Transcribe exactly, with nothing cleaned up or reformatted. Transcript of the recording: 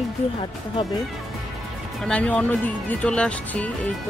দূর হাঁটতে হবে, কারণ আমি অন্য দিক দিয়ে চলে আসছি। এই।